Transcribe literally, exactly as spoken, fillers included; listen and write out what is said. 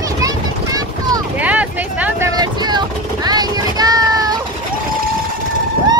Yeah, Space Mountain's over there too. All right, here we go.